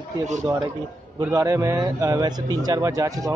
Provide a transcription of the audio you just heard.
है गुरुद्वारे की। गुरुद्वारे में वैसे 3-4 बार जा चुका हूँ।